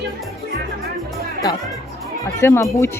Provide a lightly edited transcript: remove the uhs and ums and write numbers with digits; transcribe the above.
Так, а це, мабуть,